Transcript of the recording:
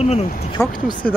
Und die Kaktusse.